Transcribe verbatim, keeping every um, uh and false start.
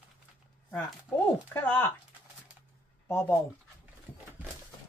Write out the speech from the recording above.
Right. Oh, look at that. Bob on.